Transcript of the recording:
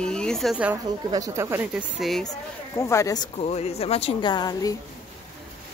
Ela falou que veste até o 46, com várias cores. É martingale.